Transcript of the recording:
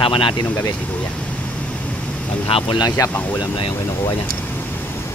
Kasama natin nung gabi si Kuya. Panghapon lang siya, pang-ulam lang yung kinukuha niya.